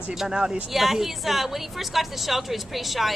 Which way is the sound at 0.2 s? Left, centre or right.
Centre.